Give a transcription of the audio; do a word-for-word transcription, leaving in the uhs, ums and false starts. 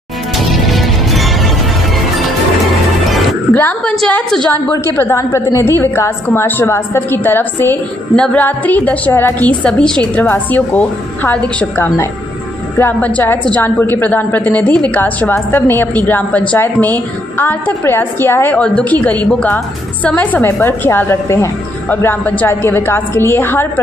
ग्राम पंचायत सुजानपुर के प्रधान प्रतिनिधि विकास कुमार श्रीवास्तव की तरफ से नवरात्रि दशहरा की सभी क्षेत्रवासियों को हार्दिक शुभकामनाएं। ग्राम पंचायत सुजानपुर के प्रधान प्रतिनिधि विकास श्रीवास्तव ने अपनी ग्राम पंचायत में आर्थिक प्रयास किया है और दुखी गरीबों का समय समय पर ख्याल रखते हैं और ग्राम पंचायत के विकास के लिए हर।